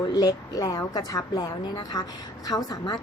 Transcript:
เล็กแล้วกระชับแล้วเนี่ยนะคะเขาสามารถ